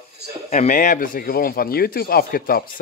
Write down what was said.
En mij hebben ze gewoon van YouTube afgetapt.